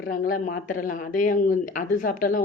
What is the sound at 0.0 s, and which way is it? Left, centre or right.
Speech, left.